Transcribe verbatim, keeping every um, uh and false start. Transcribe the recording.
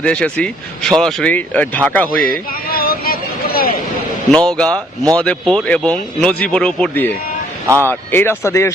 এসেছি সরাসরি ঢাকা হয়ে নওগাঁ, মহাদেবপুর এবং নজিপুরের উপর দিয়ে। আর এই রাস্তা দিয়ে।